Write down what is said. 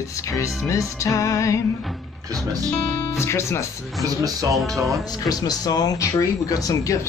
It's Christmas time. Christmas. It's Christmas. Christmas song time. It's Christmas song tree. We got some gifts.